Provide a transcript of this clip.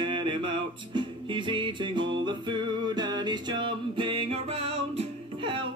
Get him out. He's eating all the food and he's jumping around. Help!